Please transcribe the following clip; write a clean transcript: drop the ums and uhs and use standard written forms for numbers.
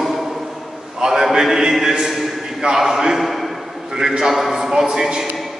Ale byli téż wikarzy, których trzeba tu wzmocnić.